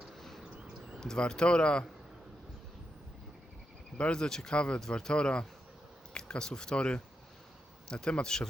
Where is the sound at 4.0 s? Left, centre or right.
Centre.